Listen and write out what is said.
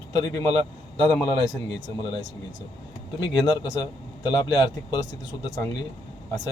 तरी बी मला, दादा मला लायसन घ्यायचं, मला लायसन घ्यायचं. तुम्ही घेणार कसं? त्याला आपली आर्थिक परिस्थितीसुद्धा चांगली.